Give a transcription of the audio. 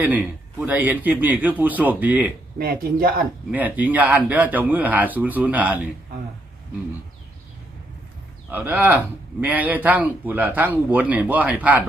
นี่ ผู้ใดเห็นคลิปนี้คือผู้โชคดี แน่จริงอย่าอั้น แน่จริงอย่าอั้นเด้อเจ้ามือ5005นี่ เอาเด้อแม่เอ้ยทั้งผู้ละทั้งอุบลนี่บ่ให้พลาด